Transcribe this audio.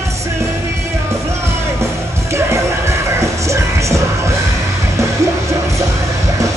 City of light. You will never change.